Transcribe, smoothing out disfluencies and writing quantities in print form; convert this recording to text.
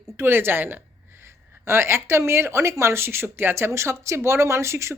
টলে যায় না। একটা মেয়ের অনেক মানসিক শক্তি আছে এবং সবচেয়ে বড় মানসিক শক্তি।